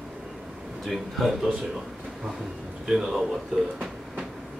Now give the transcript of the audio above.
Drink 喝很多水吗？Drink a lot of water.